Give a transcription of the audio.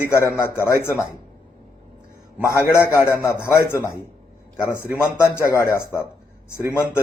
अधिकाऱ्यांना करायचं नाही, महागड्या गाड्यांना धरायचं नाही, कारण श्रीमंतांच्या गाड्या असतात. श्रीमंत.